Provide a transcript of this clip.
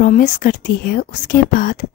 Promise करती है। उसके बाद।